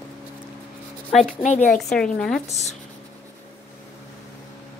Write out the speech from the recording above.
Like, maybe like 30 minutes.